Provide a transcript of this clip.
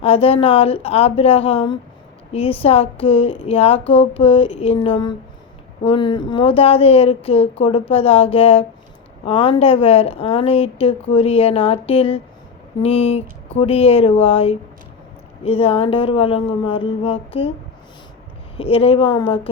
அதனால் ஆபிரகாம், ஈசாக்கு, யாக்கோபு என்னும் உன் மூதாதையருக்குக் கொடுப்பதாக ஆண்டவர் ஆணையிட்டுக் கூறிய நாட்டில் நீ குடியேறுவாய். இது ஆண்டவர் வழங்கும் அருள்வாக்கு. இறைவா உமக்கு.